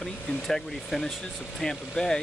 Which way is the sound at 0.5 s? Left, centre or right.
Centre.